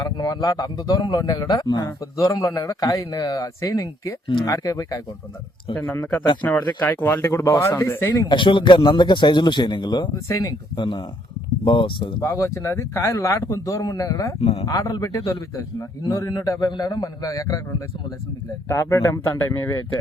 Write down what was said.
మనకు one lot అంత దూరంలో ఉన్నా కూడా, కొద్ది దూరంలో ఉన్నా కూడా కాయ షైనింగ్ కి ఆడికే పోయి కాయ కొంటున్నారు. అంటే నందక తక్షణ పడితే కాయ క్వాలిటీ కూడా బాగా వస్తుంది. షైనింగ్. యాక్చువల్ గా నందక సైజులు షైనింగ్ లో షైనింగ్ బాగా వస్తుంది. బాగా వచ్చినది. కాయలు లాట్ కొంచెం దూరం ఉన్నా కూడా ఆర్డర్లు పెట్టి తొలిపించేస్తున్నా. 200 270 ఉన్నా కూడా మనకి ఎకరాకు 2 లక్షలు 3 లక్షలు మిగిలేదు. టాప్ రేట్ అమ్ముతుంటాయి మీవి అయితే.